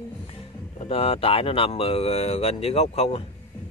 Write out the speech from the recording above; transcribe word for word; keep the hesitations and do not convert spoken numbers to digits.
Trái nó nằm ở gần dưới gốc không.